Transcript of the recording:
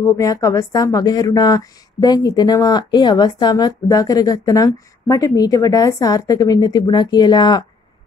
බොහොමයක් අවස්ථා මගහැරුණා. දැන් හිතෙනවා ඒ අවස්ථාවත් උදා කරගත්තනම් මට මීට වඩා සාර්ථක වෙන්න තිබුණා කියලා.